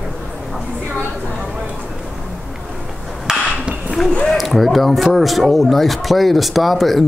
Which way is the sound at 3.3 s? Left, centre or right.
Centre.